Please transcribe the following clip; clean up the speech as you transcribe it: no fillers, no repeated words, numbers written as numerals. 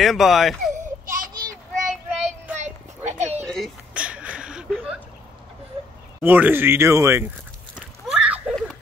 Stand by. Daddy's right in my face. What is he doing?